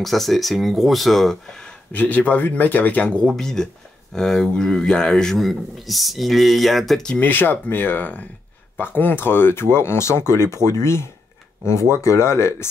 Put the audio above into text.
Donc ça, c'est une grosse... J'ai pas vu de mec avec un gros bide. Il y en a peut-être qui m'échappe, mais par contre, tu vois, on sent que les produits, on voit que là,